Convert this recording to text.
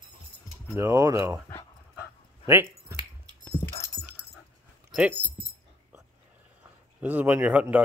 No, no. Hey. Hey. This is when you're hunting dog.